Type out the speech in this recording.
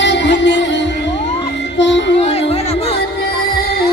คนหนึ่ง เฝ้าลงมา